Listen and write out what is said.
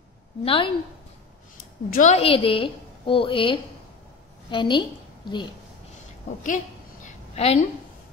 Now draw a ray OA, any ray, okay, and